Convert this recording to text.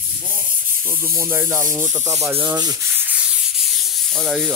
Todo mundo aí na luta, trabalhando. Olha aí, ó.